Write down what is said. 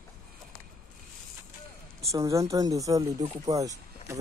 Nous sommes en train de faire le découpage.